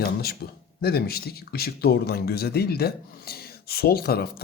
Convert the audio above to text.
Yanlış bu. Ne demiştik? Işık doğrudan göze değil de sol tarafta.